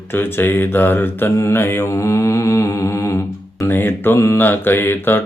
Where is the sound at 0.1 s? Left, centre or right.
Left.